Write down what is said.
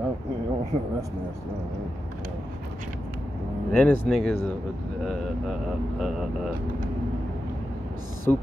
That's nasty. And then this nigga's a super.